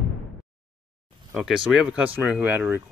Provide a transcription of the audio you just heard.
Okay, so we have a customer who had a request.